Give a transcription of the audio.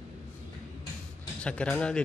Sakirana di.